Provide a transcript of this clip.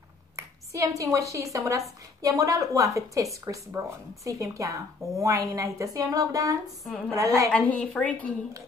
Same thing what she said, yeah, mother want to test Chris Brown. See if him can whine in it. You see him love dance? Mm-hmm. But I like, and he freaky.